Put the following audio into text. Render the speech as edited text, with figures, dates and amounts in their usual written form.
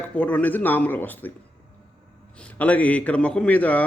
లేకపోవడం అనేది నార్మల్గా వస్తుంది. అలాగే ఇక్కడ ముఖం మీద.